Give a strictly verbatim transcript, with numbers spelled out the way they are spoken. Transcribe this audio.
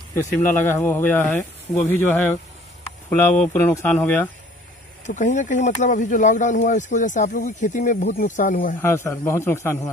जो शिमला लगा है वो हो गया है, गोभी जो है फूला वो पूरा नुकसान हो गया। तो कहीं ना कहीं मतलब अभी जो लॉकडाउन हुआ है इसकी वजह से आप लोगों की खेती में बहुत नुकसान हुआ है। हाँ सर, बहुत नुकसान हुआ।